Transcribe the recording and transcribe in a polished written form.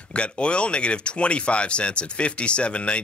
We've got oil negative 25 cents at 57.19.